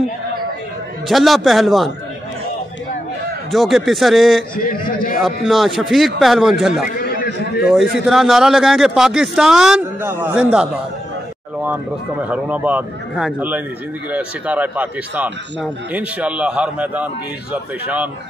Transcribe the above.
झल्ला पहलवान जो कि पिसर है अपना शफीक पहलवान झल्ला। तो इसी तरह नारा लगाएंगे, पाकिस्तान जिंदाबाद। पहलवान रुस्तम हारूनाबाद, हाँ जी। अल्लाह की जिंदगी रहे, सितारा पाकिस्तान। इंशाअल्लाह हर मैदान की इज्जत शान।